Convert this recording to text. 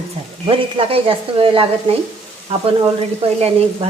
भरीतला काही जास्त वेळ लागत नाही. आपण ऑलरेडी पहिल्याने.